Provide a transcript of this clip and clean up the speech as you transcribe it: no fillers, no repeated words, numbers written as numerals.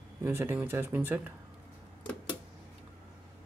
New setting which has been set.